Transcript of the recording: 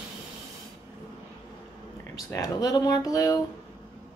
I'm just gonna add a little more blue.